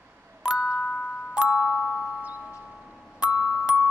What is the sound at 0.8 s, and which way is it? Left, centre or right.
Glockenspiel, centre.